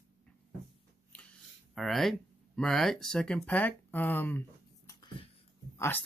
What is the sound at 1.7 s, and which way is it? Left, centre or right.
Speech, centre.